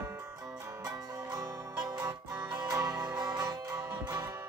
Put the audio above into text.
(no speech)